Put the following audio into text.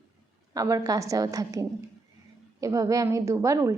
আবার কাঁচাও থাকেনি। এভাবে আমি দুবার উল্টে।